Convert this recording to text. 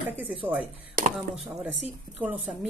Que es eso hay. Vamos ahora sí con los amigos.